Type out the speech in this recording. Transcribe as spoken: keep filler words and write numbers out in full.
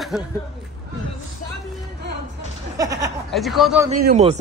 É de condomínio, moço.